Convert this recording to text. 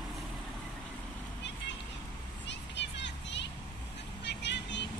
Czekajcie, wszystkie wody odkładamy.